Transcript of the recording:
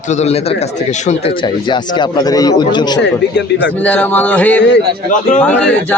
ছাত্রদল নেতার কাছ থেকে শুনতে চাই যে আজকে আপনাদের এই উদ্যোগ সম্পর্কে। বিসমিল্লাহির রহমানির রহিম। বাংলাদেশ।